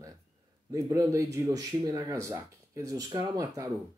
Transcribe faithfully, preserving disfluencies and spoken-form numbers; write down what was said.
Né? Lembrando aí de Hiroshima e Nagasaki. Quer dizer, os caras mataram.